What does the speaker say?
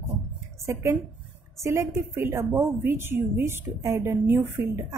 Second, select the field above which you wish to add a new field.